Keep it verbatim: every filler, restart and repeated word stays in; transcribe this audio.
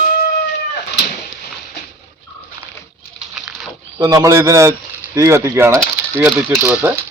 ഇപ്പം നമ്മൾ ഇതിനെ തീ കത്തിക്കുകയാണ്. തീ കത്തിച്ചിട്ട് വെച്ച്.